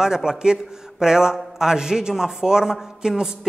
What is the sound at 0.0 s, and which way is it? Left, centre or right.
Speech, centre.